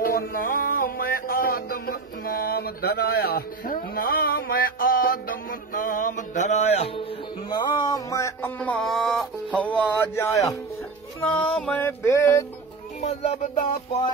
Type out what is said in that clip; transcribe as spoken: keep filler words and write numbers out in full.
ना मैं आदम नाम धराया, ना मैं आदम नाम धराया, ना मैं अम्मा हवा जाया, ना मैं भेद मजहब दा पाया।